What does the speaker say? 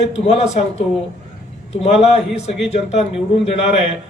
तुम्हाला सांगतो, तुम्हाला ही सगळी जनता निवडून देणार आहे.